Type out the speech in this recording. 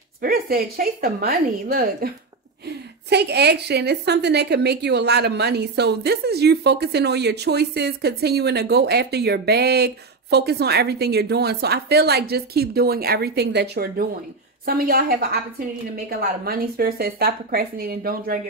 Spirit said, chase the money. Look, take action. It's something that can make you a lot of money. So this is you focusing on your choices, continuing to go after your bag, focus on everything you're doing. So I feel like just keep doing everything that you're doing. Some of y'all have an opportunity to make a lot of money. Spirit says, stop procrastinating. Don't drag your